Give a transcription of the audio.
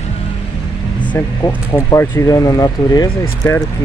Sempre compartilhando a natureza. Espero que